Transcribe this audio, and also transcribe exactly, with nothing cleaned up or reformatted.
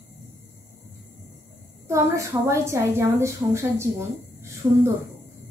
তো আমরা সবাই চাই যে আমাদের সংসার জীবন সুন্দর হোক।